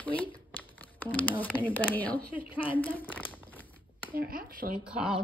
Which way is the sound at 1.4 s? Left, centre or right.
Centre.